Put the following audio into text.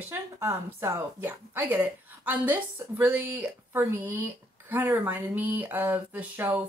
So yeah, I get it. This really, for me, kind of reminded me of the show.